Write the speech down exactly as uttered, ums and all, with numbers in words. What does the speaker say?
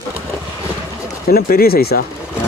என்ன பெரிய சைஸா?